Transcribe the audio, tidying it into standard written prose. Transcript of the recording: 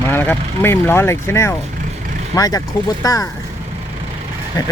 มาแล้วครับมิมล้อเหล็ก Channel มาจากคูโบต้า